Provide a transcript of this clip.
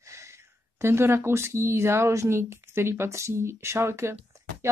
Tento rakouský záložník, který patří Schalke.